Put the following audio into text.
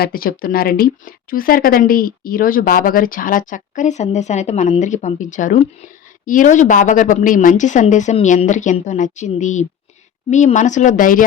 అయితే చెప్తున్నారండి. చూశారు కదండి, ఈరోజు బాబాగారు చాలా చక్కని సందేశాన్ని అయితే మనందరికీ పంపించారు. ఈరోజు బాబాగారు పంపిన ఈ మంచి సందేశం మీ అందరికీ ఎంతో నచ్చింది. మీ మనసులో ధైర్యం.